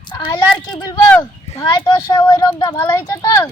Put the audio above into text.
তাহলে আর কি বলবো ভাই, তো সে ওই রোগটা ভালো হয়েছে তো?